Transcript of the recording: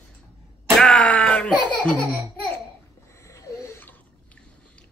Got him!